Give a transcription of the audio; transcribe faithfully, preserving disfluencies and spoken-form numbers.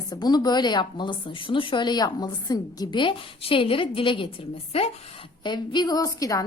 Bunu böyle yapmalısın, şunu şöyle yapmalısın gibi şeyleri dile getirmesi. E, Vygotsky'den.